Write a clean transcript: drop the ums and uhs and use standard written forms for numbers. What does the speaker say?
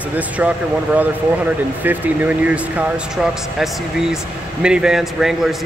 So this truck or one of our other 450 new and used cars, trucks, SUVs, minivans, Wranglers,